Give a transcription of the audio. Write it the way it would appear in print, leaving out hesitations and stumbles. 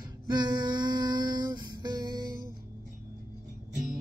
Laughing.